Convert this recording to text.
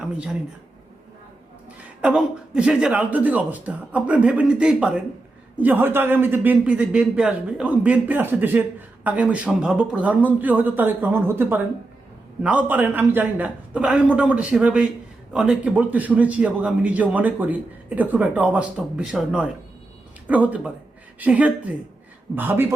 আমি জানি না। এবং দেশের যে রাজনৈতিক অবস্থা, আপনি ভেবে নিতেই পারেন যে হয়তো আগামীতে বিএনপি আসবে এবং বিএনপি আসলে দেশের আগামী সম্ভাব্য প্রধানমন্ত্রী হয়তো তারেক রহমান হতে পারেন, নাও পারেন, আমি জানি না। তবে আমি মোটামুটি সেভাবেই অনেককে বলতে শুনেছি এবং আমি নিজেও মনে করি এটা খুব একটা অবাস্তব বিষয় নয়, এটা হতে পারে। সেক্ষেত্রে ভাবি।